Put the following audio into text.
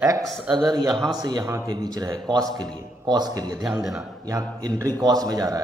X अगर यहां से यहां के बीच रहे कॉस के लिए ध्यान देना, यहां एंट्री कॉस में जा रहा है।